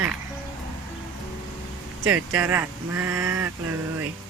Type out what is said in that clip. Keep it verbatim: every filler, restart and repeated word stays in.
ก เจิดจรัสมากเลย